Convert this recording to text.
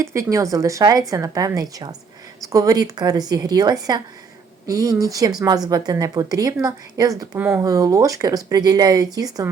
Від нього залишається на певний час. Сковорідка розігрілася, її нічим змазувати не потрібно. Я з допомогою ложки розподіляю тісто.